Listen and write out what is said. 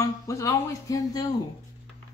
Was always can do.